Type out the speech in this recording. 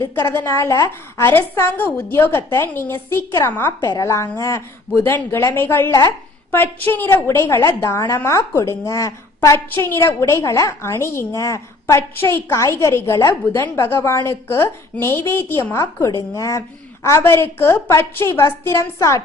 இருக்கிறதுனால அரசாங்க உத்தியோகத்தை நீங்க சீக்கிரமா பெறலாங்க. புதன்கிழமைகள்ல பச்சை நிற உடைகளை தானமா கொடுங்க. பச்சை நிற உடைகளை அணியுங்க. பச்சை காய்கறிகளை புதன் பகவானுக்கு நெய்வேத்தியமா கொடுங்க. அவருக்கு பச்சை வஸ்திரம்.